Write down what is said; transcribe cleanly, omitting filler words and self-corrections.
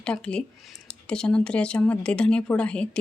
टाकली. त्याच्यानंतर याच्यामध्ये धणेपूड आहे. ती.